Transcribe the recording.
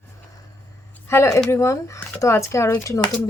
Hello everyone, তো আজকে আরও একটি নতুন।